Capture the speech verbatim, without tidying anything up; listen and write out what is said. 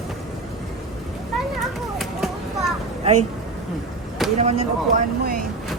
Paano ako uupo? Ay, hindi naman yan upuan mo eh.